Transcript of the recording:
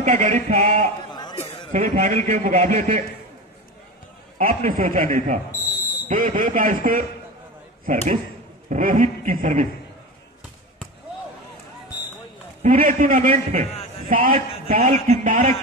का गणित था सेमीफाइनल के मुकाबले थे, आपने सोचा नहीं था। 2-2 का स्कोर। सर्विस रोहित की सर्विस। पूरे टूर्नामेंट में 60 बॉल की मारक।